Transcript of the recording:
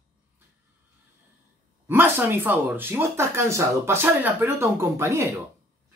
Más a mi favor, si vos estás cansado, pasale la pelota a un compañero.